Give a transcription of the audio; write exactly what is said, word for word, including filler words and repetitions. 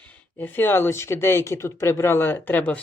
Фіалочки деякі тут прибрала, треба.